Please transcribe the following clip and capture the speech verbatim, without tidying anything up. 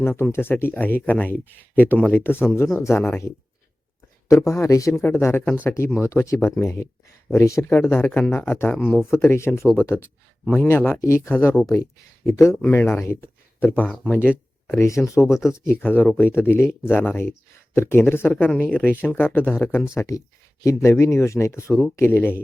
तुमच्यासाठी आहे का नाही हे तुम्हाला इथं समजून जाणार आहे. तर पहा, रेशन कार्ड धारकांसाठी महत्त्वाची बातमी आहे. रेशन कार्ड धारकांना आता मोफत रेशनसोबतच महिन्याला एक हजार रुपये इथं मिळणार आहेत. तर पहा, म्हणजे रेशनसोबतच एक हजार रुपये इथं दिले जाणार आहेत. तर केंद्र सरकारने रेशन कार्ड धारकांसाठी ही नवीन योजना इथं सुरू केलेली आहे.